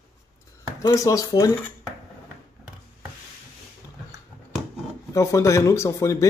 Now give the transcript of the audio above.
Então esse nosso fone é o fone da Renux, é um fone bem